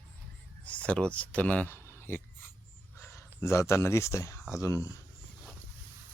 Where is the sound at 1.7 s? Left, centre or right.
Left.